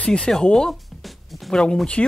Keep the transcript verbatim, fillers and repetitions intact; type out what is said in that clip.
Se encerrou por algum motivo.